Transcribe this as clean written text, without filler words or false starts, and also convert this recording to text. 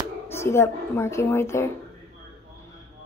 See that marking right there?